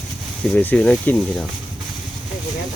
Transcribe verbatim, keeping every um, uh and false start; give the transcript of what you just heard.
สิไปซื้อแนวกินพี่น้อง